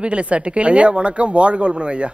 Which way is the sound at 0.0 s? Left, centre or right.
Right.